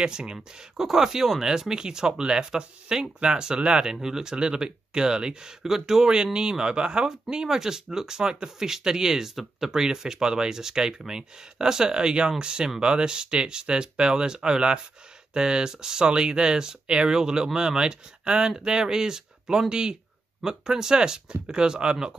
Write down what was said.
Getting him. Got quite a few on there. There's Mickey top left. I think that's Aladdin, who looks a little bit girly. We've got Dory and Nemo, but however, Nemo just looks like the fish that he is. The breed of fish, by the way, is escaping me. That's a young Simba. There's Stitch, there's Belle, there's Olaf, there's Sully, there's Ariel, the Little Mermaid, and there is Blondie McPrincess, because I'm not